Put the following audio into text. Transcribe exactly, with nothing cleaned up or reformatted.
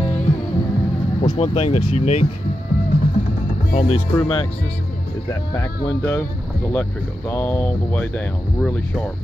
Of course, one thing that's unique on these CrewMaxes is that back window is electric, goes all the way down, really sharp.